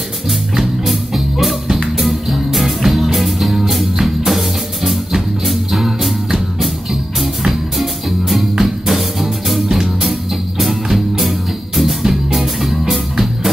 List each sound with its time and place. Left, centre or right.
0.8 s music: centre